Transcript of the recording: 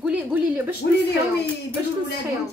قولي لي باش قولي لهم يديروا ولادهم.